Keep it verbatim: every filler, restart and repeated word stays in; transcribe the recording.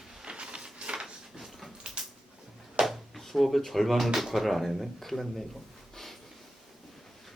수업의 절반을 녹화를 안 했네. 큰일 났네 이거.